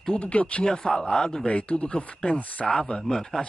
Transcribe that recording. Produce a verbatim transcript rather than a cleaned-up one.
Tudo que eu tinha falado, velho, tudo que eu pensava, mano. A